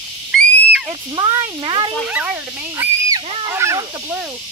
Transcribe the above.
It's mine, Maddie. Looks like fire to me. Maddie. Oh, look, the blue.